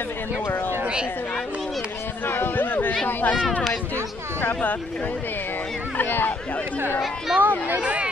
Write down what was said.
In the world. This is the world we live in. The world we live in. Plastic toys do crop up. Here there. Yeah. Mom, this.